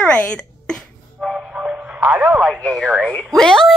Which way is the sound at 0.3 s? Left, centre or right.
Centre.